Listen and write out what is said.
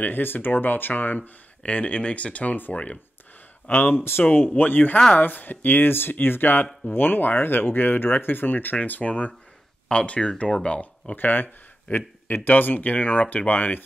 It hits the doorbell chime and it makes a tone for you. So what you have is you've got one wire that will go directly from your transformer out to your doorbell, okay? It doesn't get interrupted by anything.